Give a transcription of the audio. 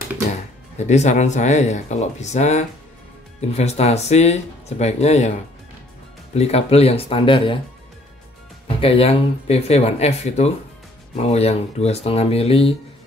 Ya, jadi saran saya ya kalau bisa investasi sebaiknya ya beli kabel yang standar ya. Pakai yang PV1F itu, mau yang 2,5 mili.